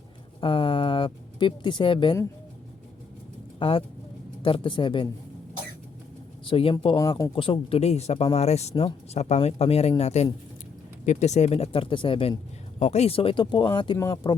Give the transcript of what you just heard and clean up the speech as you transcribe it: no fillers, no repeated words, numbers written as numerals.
57 at 37. So yan po ang akong kusog today sa pamares, no? Sa pamiring natin. 57 at 37. Okay, so ito po ang ating mga